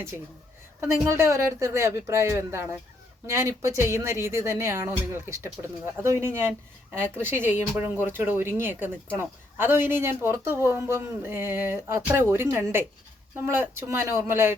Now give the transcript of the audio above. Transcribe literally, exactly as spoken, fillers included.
ചെയ്യുന്നത്. അപ്പം നിങ്ങളുടെ ഓരോരുത്തരുടെ അഭിപ്രായം എന്താണ്? ഞാനിപ്പോൾ ചെയ്യുന്ന രീതി തന്നെയാണോ നിങ്ങൾക്ക് ഇഷ്ടപ്പെടുന്നത്? അതോ ഇനി ഞാൻ കൃഷി ചെയ്യുമ്പോഴും കുറച്ചുകൂടെ ഒരുങ്ങിയൊക്കെ നിൽക്കണോ? അതോ ഇനി ഞാൻ പുറത്ത് പോകുമ്പം അത്ര ഒരുങ്ങണ്ടേ? നമ്മൾ ചുമ്മാ നോർമലായിട്ട്.